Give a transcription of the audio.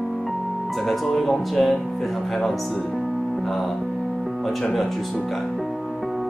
整个座位空间非常开放式，那完全没有拘束感。